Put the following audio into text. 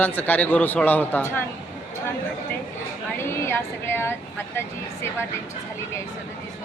कार्यगौरव सोहळा होता. छान, खूप छान वाटते आणि या सगळ्या आता जी सेवा त्यांची झालेली आहे 37.